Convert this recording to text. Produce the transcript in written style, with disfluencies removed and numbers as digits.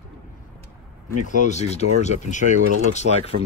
Let me close these doors up and show you what it looks like from